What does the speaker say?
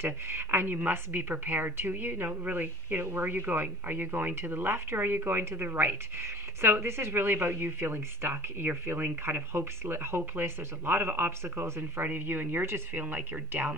And you must be prepared to, you know, really, you know, where are you going? Are you going to the left or are you going to the right? So this is really about you feeling stuck. You're feeling kind of hopeless. There's a lot of obstacles in front of you, and you're just feeling like you're down.